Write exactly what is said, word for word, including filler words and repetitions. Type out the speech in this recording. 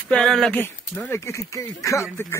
पैरां लगे।